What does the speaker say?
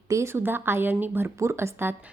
ते सुद्धा आयर्ननी भरपूर असतात.